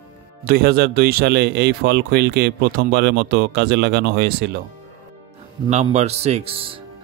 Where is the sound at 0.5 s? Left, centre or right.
Right.